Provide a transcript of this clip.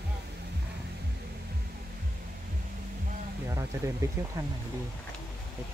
เดี๋ยวเราจะเดินไปเที่ยวทางไหนดี